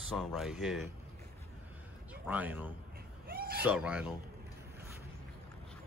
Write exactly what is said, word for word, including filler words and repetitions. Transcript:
Son right here. It's Rhino. What's up, Rhino?